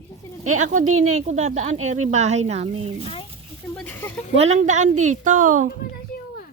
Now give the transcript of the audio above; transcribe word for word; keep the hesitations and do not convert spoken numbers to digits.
Eh ako din eh, ko dadaan eri bahay namin. Ay, isang ba? Walang daan dito.